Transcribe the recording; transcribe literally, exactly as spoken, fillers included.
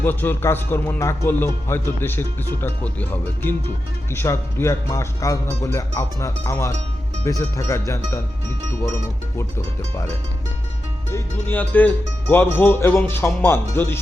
বছর কাজকর্ম না করলেও হয়তো দেশের কিছুটা ক্ষতি হবে, কিন্তু কৃষক দু এক মাস কাজ না করলে আপনার আমার বেঁচে থাকা জানতান মৃত্যুবরণও করতে হতে পারে। এই দুনিয়াতে গর্ব এবং সম্মান যদি।